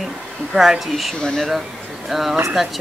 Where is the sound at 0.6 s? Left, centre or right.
Centre.